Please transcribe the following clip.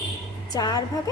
চার ভাগে।